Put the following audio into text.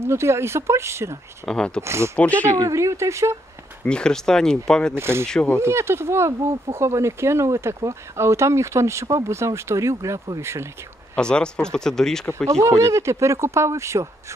Ну, то я і за Польщі навіть. Ага, тобто за Польщі. Кидали в рів, та й все. Ні хреста, ні пам'ятника, нічого. Ні, тут во був похований, кинули так во, а там ніхто не чіпав, бо знав, що рів для повішеників. А зараз просто це доріжка, по якій А во, ходять. видите, перекопали все.